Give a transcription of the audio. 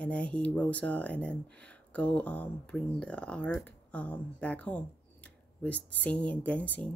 And then he rose up and then go bring the ark back home with singing and dancing.